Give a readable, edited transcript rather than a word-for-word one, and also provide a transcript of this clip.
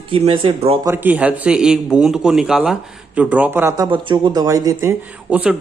कि मैं से ड्रॉपर की हेल्प से एक बूंद को निकाला, जो ड्रॉपर आता बच्चों को दवाई देते हैं, उस।